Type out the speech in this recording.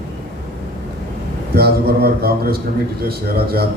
त्याचबरोबर काँग्रेस कमिटीचे शहराचे.